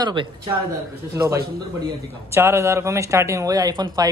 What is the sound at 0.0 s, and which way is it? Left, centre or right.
Speech, centre.